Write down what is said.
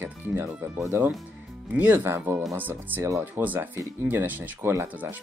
Kínáló weboldalon, nyilvánvalóan azzal a céllal, hogy hozzáférj ingyenesen és korlátozás.